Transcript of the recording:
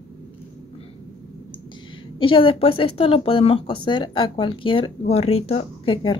Y ya después esto lo podemos coser a cualquier gorrito que queramos.